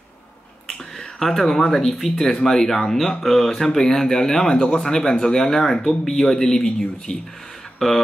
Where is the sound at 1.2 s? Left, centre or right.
Centre.